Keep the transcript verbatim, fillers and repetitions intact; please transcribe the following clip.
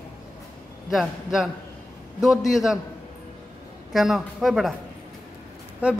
যান যান, দৌড় দিয়ে যান। কেন ওই বেড়া? ওই।